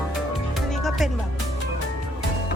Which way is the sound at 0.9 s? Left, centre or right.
Centre.